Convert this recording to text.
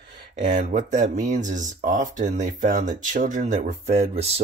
And what that means is often they found that children that were fed with